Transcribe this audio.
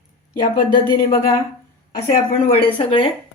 या पद्धतीने बघा, असे आपण वडे सगळे.